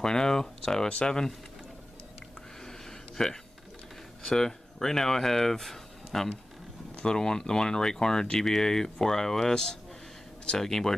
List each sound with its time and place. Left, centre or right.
0.0 s speech: centre
2.6 s a sound: centre
4.2 s speech: centre